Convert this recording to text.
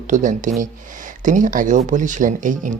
দেন তিনি। তিনি আগেও বলেছিলেন, এই।